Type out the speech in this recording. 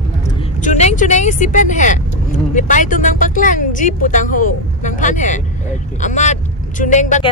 Chuneng chuneng isi pen he. Nepei atum nangpaklangji pu tang ho. Nangphan he. Okay. Amat chuneng bang.